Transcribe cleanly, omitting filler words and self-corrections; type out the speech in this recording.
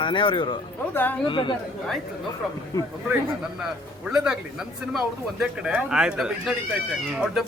ಮನೆಯವ್ರು ಇವರು. ಹೌದಾ? ಆಯ್ತು, ನೋ ಪ್ರಾಬ್ಲಮ್, ತೊಂದರೆ ಇಲ್ಲ. ನನ್ನ ಒಳ್ಳೇದಾಗ್ಲಿ. ನನ್ನ ಸಿನಿಮಾ ಅವ್ರದ್ದು ಒಂದೇ ಕಡೆ. ಆಯ್ತು. ಇದು ನಡೀತಾ ಐತೆ ಅವ್ರ.